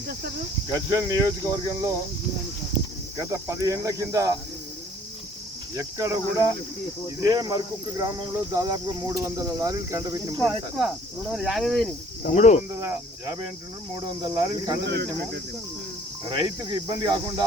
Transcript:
గజ్వేల్ నియోజకవర్గంలో గత 10 ఏళ్ల కింద ఎక్కడ కూడా ఇదే మర్కుక్ గ్రామంలో దాదాపుగా 300 లారీలు కంటపెట్టినాము. 350 అంటున్నారు, 300 లారీలు కంటపెట్టినాము. రైతుకు ఇబ్బంది కాకుండా.